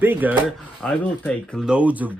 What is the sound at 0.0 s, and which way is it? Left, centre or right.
Speech, right.